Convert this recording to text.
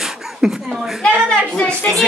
Ne kadar güzel işte. Niye